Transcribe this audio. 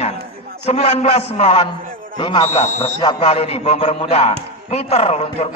19 melawan 15. Bersiap kali ini bomber muda Peter luncur.